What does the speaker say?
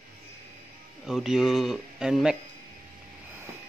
Audio NMAX.